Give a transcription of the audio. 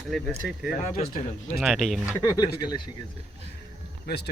না, এটাই এমনি। শিখেছে।